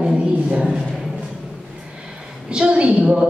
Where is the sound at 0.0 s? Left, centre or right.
Right.